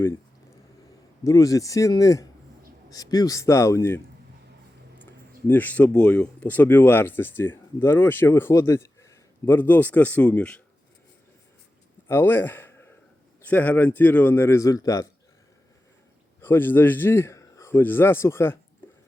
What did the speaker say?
Друзі, ціни співставні між собою по собівартості. Дорожче виходить бордовська суміш. Але це гарантований результат. Хоч дожді, хоч засуха.